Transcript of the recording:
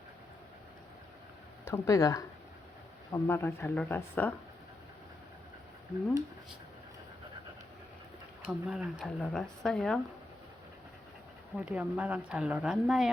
통배가 엄마랑 잘 놀았어? 응? 엄마랑 잘 놀았어요? 우리 엄마랑 잘 놀았나요?